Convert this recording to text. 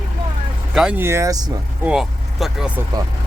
Конечно. О, та красота.